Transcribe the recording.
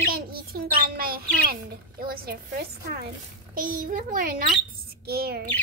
And eating on my hand. It was their first time. They even were not scared.